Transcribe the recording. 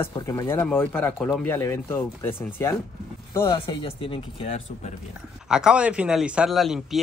Porque mañana me voy para Colombia al evento presencial. Todas ellas tienen que quedar súper bien. Acabo de finalizar la limpieza.